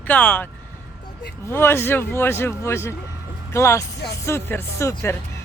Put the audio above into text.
Боже, боже, боже. Клас, супер, супер.